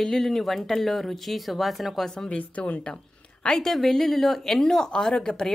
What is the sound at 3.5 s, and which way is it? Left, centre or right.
Speech, centre.